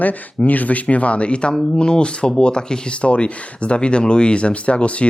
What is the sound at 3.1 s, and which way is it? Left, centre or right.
Speech, left.